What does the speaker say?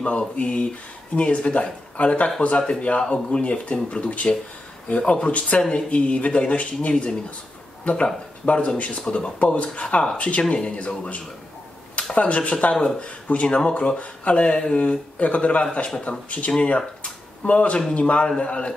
mało i nie jest wydajny. Ale tak poza tym ja ogólnie w tym produkcie oprócz ceny i wydajności nie widzę minusów. Naprawdę, bardzo mi się spodobał. Połysk, a przyciemnienia nie zauważyłem. Fakt, że przetarłem później na mokro, ale jak oderwałem taśmę, tam przyciemnienia może minimalne, ale